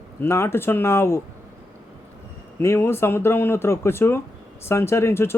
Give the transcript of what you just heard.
నాటుచున్నావు. నీవు సముద్రమును త్రొక్కుచు సంచరించుచు.